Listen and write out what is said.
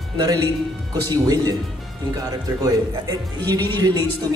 Na-relate ko si Will eh, yung character ko eh. He really relates to me.